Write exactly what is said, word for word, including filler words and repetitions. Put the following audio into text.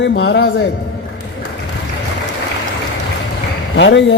महाराज आहेत. अरे.